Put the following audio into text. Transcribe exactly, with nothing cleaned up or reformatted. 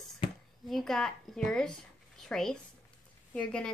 You got yours traced. You're gonna